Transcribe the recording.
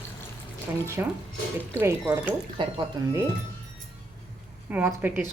కొంచెం ఎక్కువ వేయకూడదు, సరిపోతుంది. మూత పెట్టేసి.